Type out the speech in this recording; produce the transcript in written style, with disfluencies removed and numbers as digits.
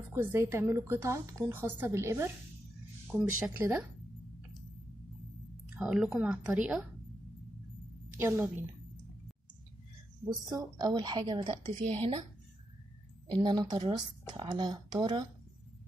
إزاي تعملوا قطعة تكون خاصة بالإبر، تكون بالشكل ده. هقول لكم على الطريقة، يلا بينا. بصوا، أول حاجة بدأت فيها هنا ان أنا طرزت على طارة.